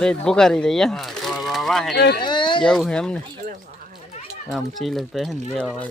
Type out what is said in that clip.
ભૂકારી દઈએ એવું છે એમને. આમ શૈલેષભાઈ ને લેવા.